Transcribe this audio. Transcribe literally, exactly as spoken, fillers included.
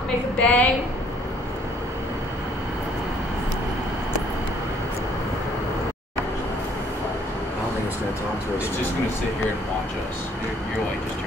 Make a bang. I don't think it's gonna talk to us. It's just gonna sit here and watch us. Your, your light just turned.